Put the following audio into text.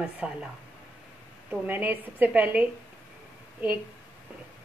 मसाला। तो मैंने सबसे पहले एक